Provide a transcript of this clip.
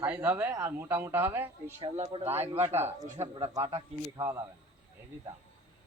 Size হবে আর মোটা মোটা হবে। এই শ্যাওলা কটা রাগ বাটা, ওইসব বাটা কিনে খাওয়া যাবে না, হেভি দাম।